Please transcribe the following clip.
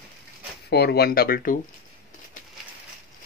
4122.